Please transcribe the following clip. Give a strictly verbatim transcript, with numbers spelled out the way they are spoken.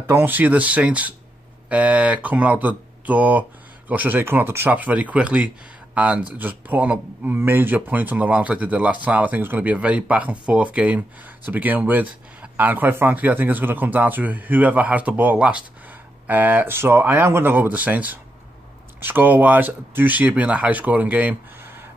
I don't see the Saints uh, coming out the door, or should I say coming out the traps very quickly and just putting up major points on the Rams like they did last time. I think it's gonna be a very back and forth game to begin with. And quite frankly, I think it's gonna come down to whoever has the ball last. Uh, so I am gonna go with the Saints. Score-wise, I do see it being a high-scoring game.